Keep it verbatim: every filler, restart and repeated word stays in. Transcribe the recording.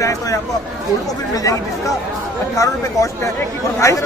तो आपको cold coffee मिल जाएगी जिसका अठारह रुपये कॉस्ट है और आइस।